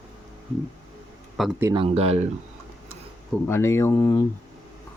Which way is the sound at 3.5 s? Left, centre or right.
Centre.